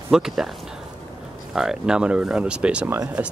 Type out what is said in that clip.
Look at that. All right, now I'm gonna run out of space on my